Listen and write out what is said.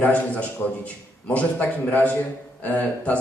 Wyraźnie zaszkodzić. Może w takim razie ta